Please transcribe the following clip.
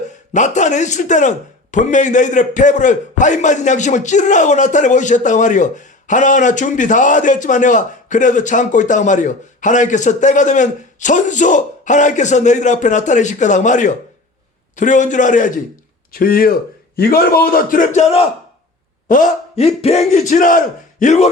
나타냈을 때는 분명히 너희들의 폐부를 화인 맞은 양심을 찌르라고 나타내 보이셨다고 말이요. 하나하나 준비 다 되었지만 내가 그래도 참고 있다고 말이요. 하나님께서 때가 되면 손수 하나님께서 너희들 앞에 나타내실 거다고 말이요. 두려운 줄 알아야지. 주여, 이걸 보고도 두렵지 않아? 어? 이 비행기 지나가는 일곱.